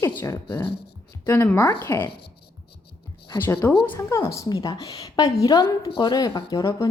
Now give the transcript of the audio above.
겠죠, 여러분. 또는 market 하셔도 상관없습니다. 막 이런 거를 막 여러분.